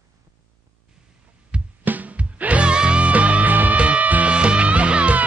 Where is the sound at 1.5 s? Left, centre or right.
Right.